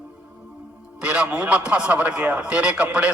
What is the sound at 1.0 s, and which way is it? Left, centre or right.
A man's voice, centre.